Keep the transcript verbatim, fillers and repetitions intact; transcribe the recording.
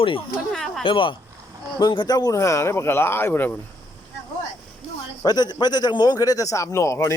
นี่ คนห้าพัน เห็นบ่ มึงเขาเจ้าบุญหาได้บักกะหลายพุ่นน่ะพุ่น ไปแต่ไปแต่จากโมงคือได้แต่สามหน่อเท่านี้.